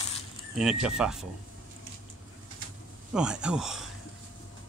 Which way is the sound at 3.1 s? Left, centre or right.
Centre.